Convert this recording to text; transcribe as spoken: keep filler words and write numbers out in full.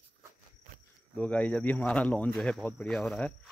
तो गाइस अभी हमारा लॉन जो है बहुत बढ़िया हो रहा है।